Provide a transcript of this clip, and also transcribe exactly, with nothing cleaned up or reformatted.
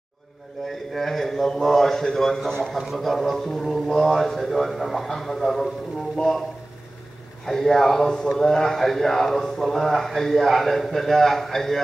لا إله إلا الله، أشهد أن محمدا رسول الله، أشهد أن محمدا رسول الله. حي على الصلاة، حي على الصلاة، حي على الفلاح، حي.